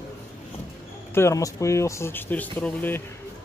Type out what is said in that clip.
Термос появился за 400 рублей.